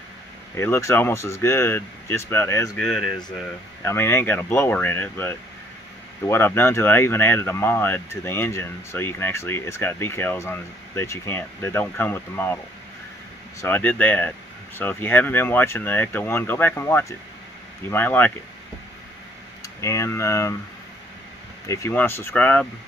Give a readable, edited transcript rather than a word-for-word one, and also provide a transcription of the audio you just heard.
It looks almost as good, just about as good as, I mean, it ain't got a blower in it, but what I've done to it, I even added a mod to the engine so you can actually, it's got decals on it that you can't, that don't come with the model. So I did that. So if you haven't been watching the Ecto 1, go back and watch it. You might like it. And if you want to subscribe,